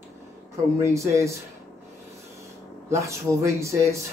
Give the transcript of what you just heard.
Prone raises, lateral raises.